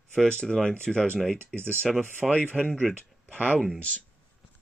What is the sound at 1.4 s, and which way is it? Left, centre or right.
Speech, right.